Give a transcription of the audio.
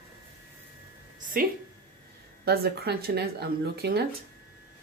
See? That's the crunchiness I'm looking at.